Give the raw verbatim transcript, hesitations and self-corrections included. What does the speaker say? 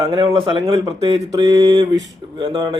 അങ്ങനെയുള്ള സ്ഥലങ്ങളിൽ പ്രത്യേകിച്ച് ഇത്രയും വിഷ് എന്താ പറയുക.